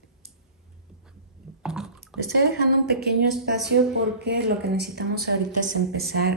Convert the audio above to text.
Estoy dejando un pequeño espacio porque lo que necesitamos ahorita es empezar.